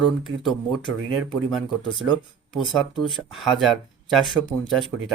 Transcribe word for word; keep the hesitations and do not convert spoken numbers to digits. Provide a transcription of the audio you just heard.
মোট ঋণের পরিমাণ কত ছিল? পঁচাত্তর হাজার চারশো পঞ্চাশ কোটি।